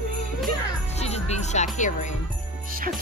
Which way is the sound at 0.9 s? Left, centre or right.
Centre.